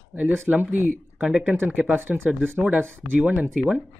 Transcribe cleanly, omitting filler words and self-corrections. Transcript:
I'll just lump the conductance and capacitance at this node as G1 and C1.